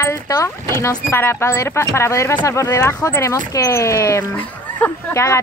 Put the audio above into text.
Alto y para poder pasar por debajo tenemos que.